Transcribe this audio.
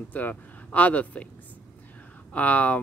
other things.